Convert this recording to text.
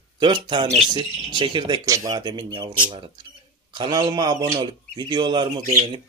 4 tanesi çekirdek ve bademin yavrularıdır. Kanalıma abone olup videolarımı beğenip